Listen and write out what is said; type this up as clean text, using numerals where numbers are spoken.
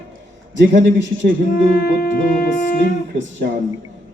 যেখানে মিশেছে হিন্দু, বৌদ্ধ, মুসলিম, খ্রিস্টান।